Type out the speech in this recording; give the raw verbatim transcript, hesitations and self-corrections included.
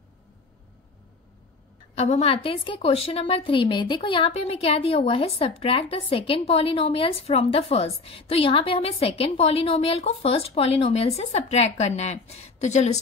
अब हम आते हैं इसके question number three में। देखो यहाँ पे हमें क्या दिया हुआ है, subtract the second polynomials from the first. तो यहाँ पे हमें सेकेंड पॉलिनोमियल को फर्स्ट पॉलिनोमियल से सब्ट्रैक्ट करना है। तो चलो।